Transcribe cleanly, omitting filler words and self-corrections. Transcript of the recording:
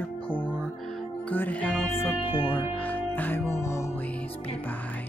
Poor, good health or poor, I will always be by.